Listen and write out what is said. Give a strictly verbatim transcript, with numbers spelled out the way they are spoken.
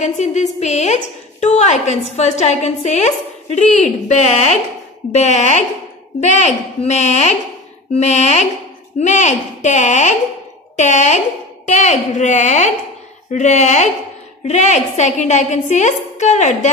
Can see this page two icons. First icon says read, bag, bag, bag, mag, mag, mag, tag, tag, tag, rag, rag, rag. Second icon says color.